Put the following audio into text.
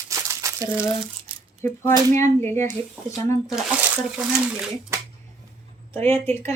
तर हे फॉल मी आणलेले आहेत. त्याच्यानंतर अस्तर पण आणलेले. तर यातील काही.